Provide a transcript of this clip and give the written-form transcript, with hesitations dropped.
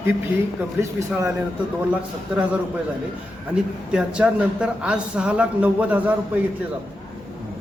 ती फी कमलेश पिसाळ आल्यानंतर 2,70,000 रुपये झाले आणि त्याच्यानंतर आज 6,90,000 रुपये घेतले जातात.